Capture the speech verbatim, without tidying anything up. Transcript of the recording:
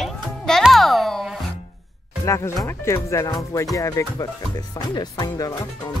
Dollars. L'argent que vous allez envoyer avec votre dessin, le cinq dollars qu'on